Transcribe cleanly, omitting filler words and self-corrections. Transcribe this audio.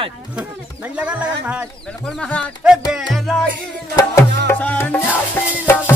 नहीं लगा लगा महाराज। बिल्कुल महाराज। ए बैरागी लला, सन्यासी लला।